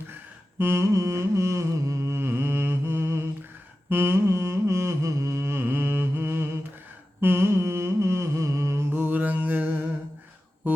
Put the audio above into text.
ഉറങ്ങ്.